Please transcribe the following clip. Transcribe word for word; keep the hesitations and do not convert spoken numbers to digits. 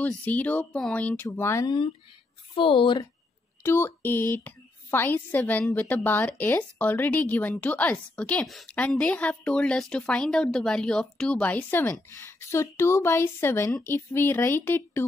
zero point one four two eight five seven with a bar is already given to us. Okay, and they have told us to find out the value of two by seven. So two by seven, if we write it two